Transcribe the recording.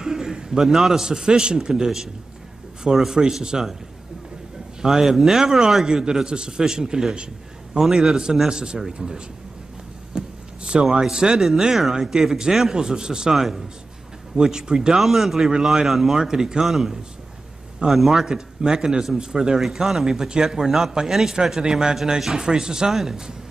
but not a sufficient condition for a free society. I have never argued that it's a sufficient condition, only that it's a necessary condition. So I said in there, I gave examples of societies which predominantly relied on market economies, on market mechanisms for their economy, but yet were not by any stretch of the imagination free societies.